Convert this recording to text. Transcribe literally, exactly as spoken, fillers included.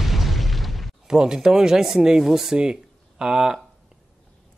Pronto, então eu já ensinei você a